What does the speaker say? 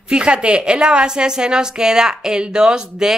Fíjate, en la base se nos queda el 2 de